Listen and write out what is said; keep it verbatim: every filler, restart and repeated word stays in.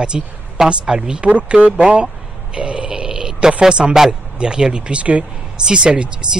Parti pense à lui pour que, bon, eh, Toffo s'emballe derrière lui, puisque si c'est le, si